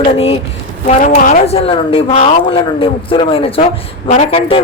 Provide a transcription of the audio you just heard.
మనము ఆలోచనల నుండి భావముల నుండి ముక్తులమైనచో మనకంటే.